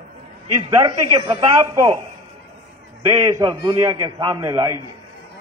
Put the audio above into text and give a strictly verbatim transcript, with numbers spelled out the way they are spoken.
इस धरती के प्रताप को देश और दुनिया के सामने लाइए।